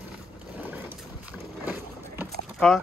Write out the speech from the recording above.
Huh?